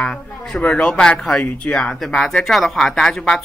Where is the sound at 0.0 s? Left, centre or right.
Centre.